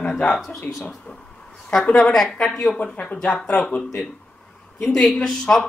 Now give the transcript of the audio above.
যা আছে সেই সমস্ত। ঠাকুর আবার এক কাঠি ওপরে ঠাকুর যাত্রাও করতেন। কিন্তু এগুলো সব।